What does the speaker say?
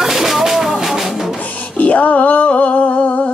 Yours.